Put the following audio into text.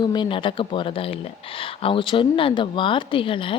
நடக்க போகிறதா இல்லை. அவங்க சொன்ன அந்த வார்த்தைகளை.